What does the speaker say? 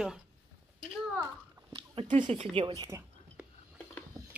Да. Тысячи, девочки.